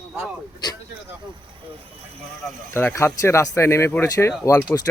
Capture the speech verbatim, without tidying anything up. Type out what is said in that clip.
তারা খাচ্ছে, রাস্তায় নেমে পড়েছে। ওয়াল পোস্টার।